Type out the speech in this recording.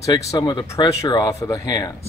Take some of the pressure off of the hands.